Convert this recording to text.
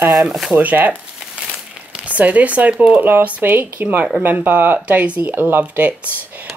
A courgette. So this I bought last week. You might remember Daisy loved it.